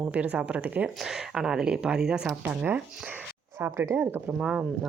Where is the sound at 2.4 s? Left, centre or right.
Centre.